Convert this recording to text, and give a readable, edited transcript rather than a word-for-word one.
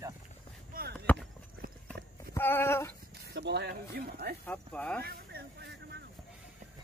Ah. Essa bola é ruim demais. Rapaz.